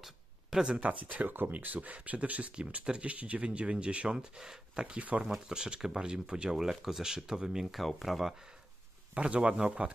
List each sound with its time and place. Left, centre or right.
0.0 s a sound: centre
0.7 s speech: right; by 7.6 s centre
7.7 s speech: centre
9.1 s speech: right